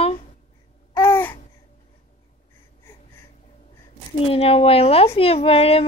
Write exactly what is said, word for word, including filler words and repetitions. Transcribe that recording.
You know I love you very